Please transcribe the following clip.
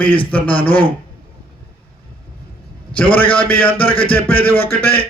ఇస్తున్నాను. చివరగా మీ అందరికి చెప్పేది ఒక్కటే.